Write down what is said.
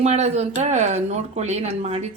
ಮಾಡೋದು ಅಂತ ನೋಡ್ಕೊಳ್ಳಿ. ನಾನು ಮಾಡಿದ್ದು.